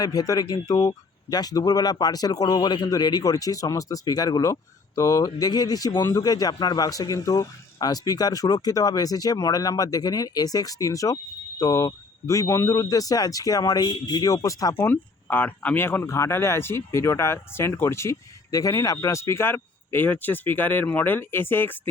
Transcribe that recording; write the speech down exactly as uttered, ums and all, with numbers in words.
ভেতরে কিন্তু জাস্ট দুপুরবেলা পার্সেল করবো বলে কিন্তু রেডি করছি সমস্ত স্পিকারগুলো। তো দেখিয়ে দিচ্ছি বন্ধুকে যে আপনার বাক্সে কিন্তু স্পিকার সুরক্ষিতভাবে এসেছে। মডেল নাম্বার দেখে নিন, এস এক্স তিনশো। তো দুই বন্ধুর উদ্দেশ্যে আজকে আমার এই ভিডিও উপস্থাপন। আর আমি এখন ঘাটালে আছি, ভিডিওটা সেন্ড করছি। দেখে নিন আপনার স্পিকার, এই হচ্ছে স্পিকারের model S x.